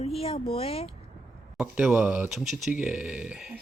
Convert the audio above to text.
희야 뭐해? 확대와 참치찌개.